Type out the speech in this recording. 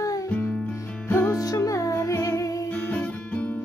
I'm post-traumatic.